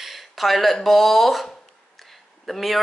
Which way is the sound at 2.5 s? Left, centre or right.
Centre.